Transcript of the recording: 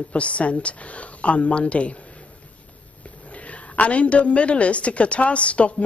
On Monday. And in the Middle East, Qatar's stock